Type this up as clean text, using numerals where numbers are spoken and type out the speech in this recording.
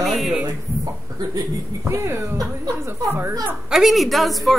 Like farting. Ew, he doesn't fart. I mean, he does fart.